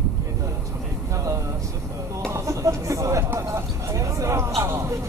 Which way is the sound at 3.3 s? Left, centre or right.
Right.